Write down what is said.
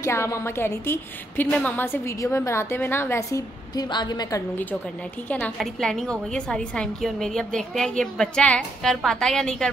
क्या मामा कह रही थी, फिर मैं मामा से वीडियो में बनाते हुए ना वैसे ही फिर आगे मैं कर लूँगी जो करना है, ठीक है ना। सारी प्लानिंग हो गई है सारी साइम की और मेरी। अब देखते हैं ये बच्चा है कर पाता है या नहीं कर।